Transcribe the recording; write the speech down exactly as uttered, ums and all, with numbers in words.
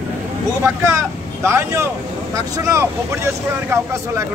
ఒక పక్క ధాన్యం తక్షణం ఒప్పుడు చేసుకోవడానికి అవకాశం లేకుండా.